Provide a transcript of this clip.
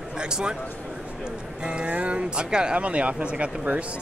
Excellent. And I'm on the offense. I got the burst.